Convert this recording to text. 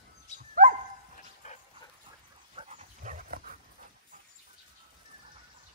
(no speech)